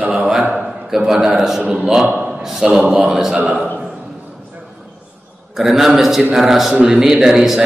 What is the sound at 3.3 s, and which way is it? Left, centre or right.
Speech, right.